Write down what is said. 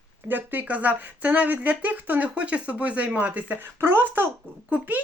Як ти казав, це навіть для тих, хто не хоче собою займатися. Просто купіть.